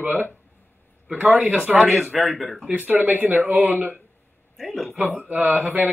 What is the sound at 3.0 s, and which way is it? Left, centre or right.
Speech, right.